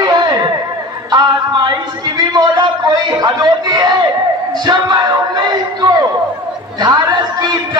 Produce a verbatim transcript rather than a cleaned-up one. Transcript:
है। आजमाइश की भी मौला कोई हद होती है। शम्मा उम्मीद को ढारस की।